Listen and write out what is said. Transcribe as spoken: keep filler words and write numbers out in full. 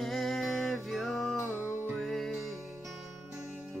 Have your way in me.